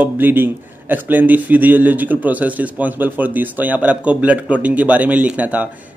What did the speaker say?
Bleeding, explain the physiological process responsible for this. तो यहाँ पर आपको ब्लड क्लॉटिंग के बारे में लिखना था।